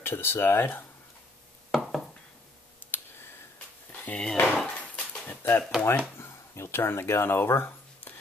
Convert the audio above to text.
To the side. And at that point, you'll turn the gun over.